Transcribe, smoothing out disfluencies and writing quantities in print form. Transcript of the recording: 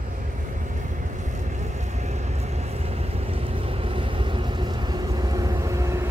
(no speech)